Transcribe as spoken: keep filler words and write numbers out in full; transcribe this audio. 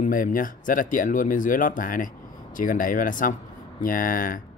Mềm nhá, rất là tiện luôn, bên dưới lót vải này, chỉ cần đẩy vào là xong. Nhà.